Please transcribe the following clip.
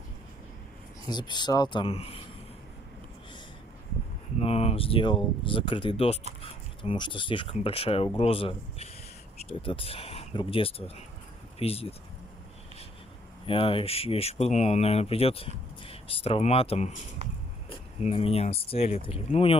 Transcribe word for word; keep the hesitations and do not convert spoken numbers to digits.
Записал там, но сделал закрытый доступ, потому что слишком большая угроза, что этот друг детства пиздит. Я еще, я еще подумал, он, наверное, придет с травматом, на меня нацелит. Или... Ну, у него